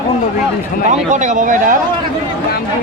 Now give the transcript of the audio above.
15-20 দিন সময়। দাম কত টাকা বাবা এটা? দাম?